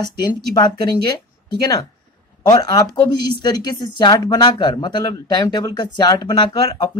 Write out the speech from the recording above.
10th की बात करेंगे, ठीक है ना। और आपको भी इस तरीके से चार्ट बनाकर, मतलब टाइम टेबल का चार्ट बनाकर अपने।